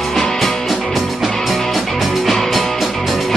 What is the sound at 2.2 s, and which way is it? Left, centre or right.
Music, centre.